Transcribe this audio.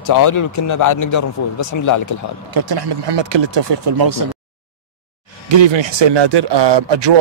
تعادل وكنا بعد نقدر نفوز، بس الحمد لله على كل حال. كابتن أحمد محمد، كل التوفيق في الموسم. Good evening, Hussein Nader. A draw.